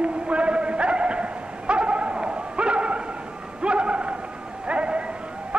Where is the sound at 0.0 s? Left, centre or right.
Right.